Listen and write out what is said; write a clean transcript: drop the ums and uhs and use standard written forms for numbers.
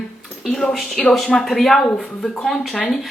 Ilość materiałów, wykończeń.